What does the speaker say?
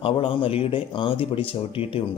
അവൾ ആ മലയുടെ ആദ്യപടി ചവിട്ടിയിട്ടേ.